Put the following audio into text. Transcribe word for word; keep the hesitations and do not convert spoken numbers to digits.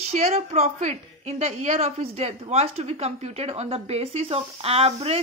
Share of profit in the year of his death was to be computed on the basis of average.